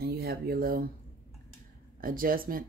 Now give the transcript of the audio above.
And you have your little adjustment.